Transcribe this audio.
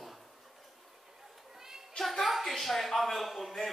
Ča kavke šaj avel o nevo.